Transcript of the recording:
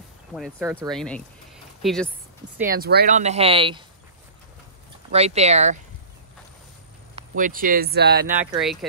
When it starts raining, he just stands right on the hay, right there, which is not great.